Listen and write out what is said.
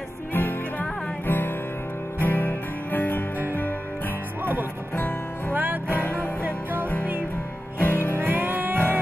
Pjesmi kraj. Slobodno. Lagano se topim i ne.